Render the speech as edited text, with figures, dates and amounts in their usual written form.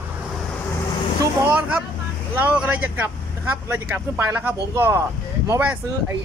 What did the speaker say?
ชุมพรครับ เรากำลังจะกลับนะครับเราจะกลับขึ้นไปแล้วครับ ผมก็มาแวะซื้อไอ